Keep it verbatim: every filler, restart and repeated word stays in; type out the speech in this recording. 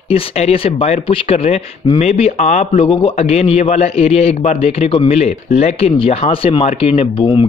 इस एरिया से buyer push कर रहे हैं। मे बी आप लोगों को अगेन ये वाला एरिया एक बार देखने को मिले, लेकिन यहां से मार्केट ने बूम।